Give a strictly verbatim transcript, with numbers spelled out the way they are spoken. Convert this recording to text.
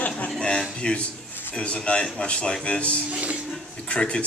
And he was, it was a night much like this. The crickets.